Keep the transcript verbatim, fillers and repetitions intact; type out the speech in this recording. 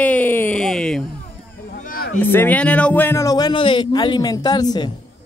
Se viene lo bueno, lo bueno de alimentarse.